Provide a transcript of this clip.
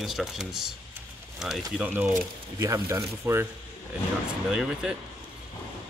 Instructions. If you don't know, if you haven't done it before and you're not familiar with it.